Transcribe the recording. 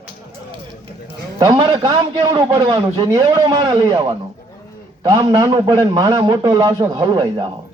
તમારે કામ કેવડું પડવાનું છે ને એવડો માણા લઈ આવવાનો. કામ નાનું પડે ને માણા મોટો લાવશો તો હલવાઈ જાઓ.